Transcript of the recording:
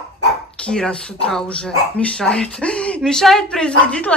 Кира с утра уже мешает. Мешает производить.